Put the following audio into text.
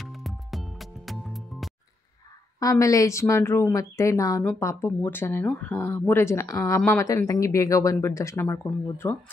ಆಮೇಲೆ ಯಜಮಾನ್ರು ಮತ್ತು ನಾನು, ಪಾಪು ಮೂರು ಜನನು, ಮೂರೇ ಜನ. ಅಮ್ಮ ಮತ್ತು ನನ್ನ ತಂಗಿ ಬೇಗ ಬಂದುಬಿಟ್ಟು ದರ್ಶನ ಮಾಡ್ಕೊಂಡು ಹೋದರು.